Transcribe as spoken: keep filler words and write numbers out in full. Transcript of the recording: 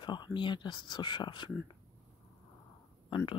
Mir, das zu schaffen. Und